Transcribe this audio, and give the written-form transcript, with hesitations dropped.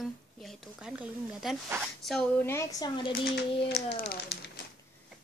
Ya itu kan kalian kelihatan. So next yang ada di.